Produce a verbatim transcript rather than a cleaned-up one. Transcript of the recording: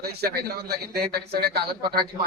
सदस्य हैदराबादला गेले, त्यांनी सगळ्या कागदपत्राची.